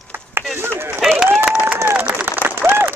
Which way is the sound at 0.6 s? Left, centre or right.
Right.